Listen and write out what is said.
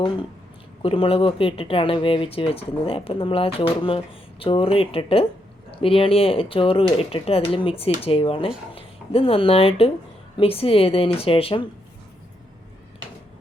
കുരുമുളകും ഒക്കെ ഇട്ടിട്ടാണ് വേവിച്ച് വെച്ചിരുന്നത്. അപ്പം നമ്മൾ ആ ചോറ് ഇട്ടിട്ട്, ബിരിയാണി ചോറ് ഇട്ടിട്ട് അതിൽ മിക്സ് ചെയ്യുവാണ്. ഇത് നന്നായിട്ട് മിക്സ് ചെയ്തതിന് ശേഷം.